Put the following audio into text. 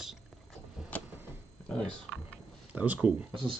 Nice. That was cool. This is